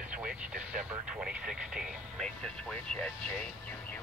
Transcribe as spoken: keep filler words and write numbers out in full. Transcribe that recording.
Switch December twenty sixteen. Make the switch at J U U.